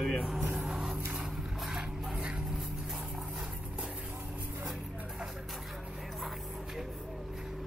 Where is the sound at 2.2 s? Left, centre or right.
Right.